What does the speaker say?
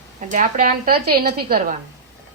એટલે આપણે આને ટચ નથી કરવાનું.